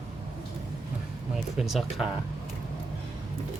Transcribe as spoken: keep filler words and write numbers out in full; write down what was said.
ไม่ขึ้นสักขา